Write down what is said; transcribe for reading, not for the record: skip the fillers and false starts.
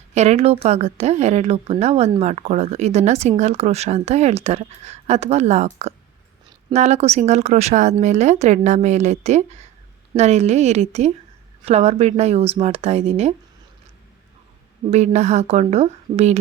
ಎರಡು ಲೂಪ್ ಆಗುತ್ತೆ. ಎರಡು ಲೂಪನ್ನು ಒಂದು ಮಾಡ್ಕೊಳ್ಳೋದು. ಇದನ್ನು ಸಿಂಗಲ್ ಕ್ರೋಶ ಅಂತ ಹೇಳ್ತಾರೆ ಅಥವಾ ಲಾಕ್. 4 ಸಿಂಗಲ್ ಕ್ರೋಶ ಆದಮೇಲೆ ಥ್ರೆಡ್ನ ಮೇಲೆತ್ತಿ ನಾನಿಲ್ಲಿ ಈ ರೀತಿ ಫ್ಲವರ್ ಬೀಡನ್ನ ಯೂಸ್ ಮಾಡ್ತಾಯಿದ್ದೀನಿ. ಬೀಡನ್ನ ಹಾಕ್ಕೊಂಡು ಬೀಡ್.